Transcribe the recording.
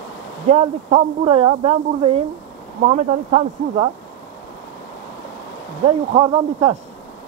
Geldik tam buraya. Ben buradayım. Muhammed Ali tam şurada. Ve yukarıdan bir taş.